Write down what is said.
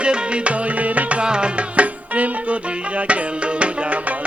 হৃদয়ের টান, প্রেম করিয়া গেল আমার।